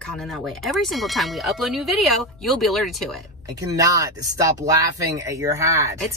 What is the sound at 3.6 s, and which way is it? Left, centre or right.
Speech, centre.